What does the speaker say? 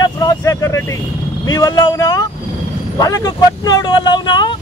రాజశేఖర్ రెడ్డి మీ వల్ల అవునా? వాళ్ళకు కొట్టినోడు వల్ల అవునా?